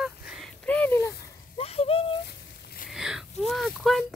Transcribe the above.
Prendila! Dai, vieni! Wow, quanto